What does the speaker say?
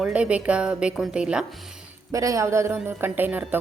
ಮೋಲ್ಡೇ ಬೇಕು ಅಂತ ಇಲ್ಲ, ಬೇರೆ ಯಾವುದಾದ್ರೂ ಒಂದು ಕಂಟೈನರ್.